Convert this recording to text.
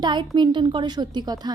Diet maintain করে সত্যি কথা।